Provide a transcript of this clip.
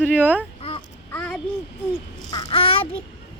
Duruyor. Abi, abi.